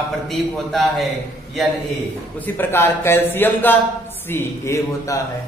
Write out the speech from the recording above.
प्रतीक होता है Na। उसी प्रकार कैल्शियम का Ca होता है।